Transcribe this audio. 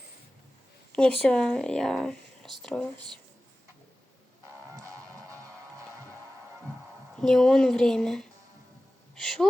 Не, все, я расстроилась. Неон время. Шо?